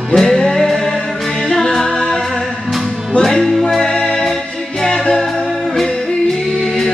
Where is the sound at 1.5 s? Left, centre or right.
Centre.